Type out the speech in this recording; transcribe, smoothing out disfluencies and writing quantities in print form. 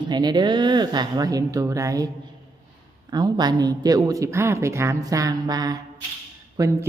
ให้แหน่เด้อค่ะ ว่าเห็นตัวใด เอา บาดนี้เจ๊อูสิพาไปถามช่างว่าเพิ่น